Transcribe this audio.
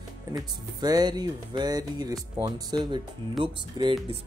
And it's very, very responsive. It looks great.